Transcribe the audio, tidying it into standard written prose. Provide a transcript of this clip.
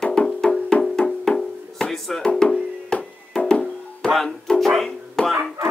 So it's a 1, 2, 3, 1, 2.